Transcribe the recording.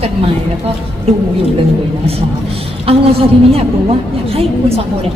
กันไหมแล้วก็ดูอยู่เลยนะคะเอาละค่ะทีนี้อยากรู้ว่าอยากให้คุณซอนโฮเนี่ย